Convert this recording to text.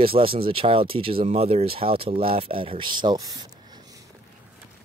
Lessons a child teaches a mother is how to laugh at herself.